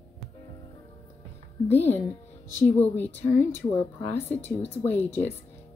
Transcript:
Then she will return to her prostitute's wages.